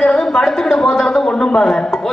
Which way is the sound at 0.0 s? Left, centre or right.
Centre.